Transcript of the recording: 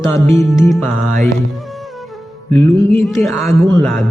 বৃদ্ধি পায়। লুঙ্গিতে আগুন।